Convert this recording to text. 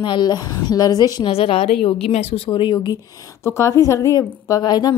लर्जिश नज़र आ रही होगी, महसूस हो रही होगी। तो काफ़ी सर्दी है बाकायदा।